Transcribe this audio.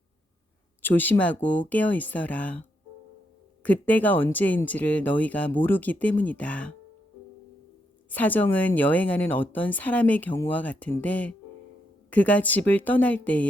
조심하고 깨어 있어라. 그때가 언제인지를 너희가 모르기 때문이다. 사정은 여행하는 어떤 사람의 경우와 같은데 그가 집을 떠날 때에